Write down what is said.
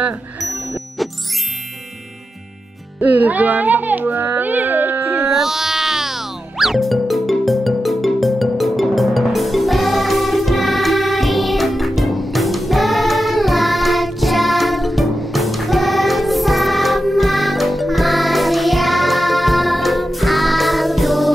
Ih, ganteng banget. Wow. Bermain, belajar bersama Maryam.